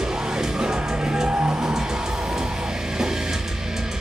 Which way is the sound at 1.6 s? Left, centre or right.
Centre.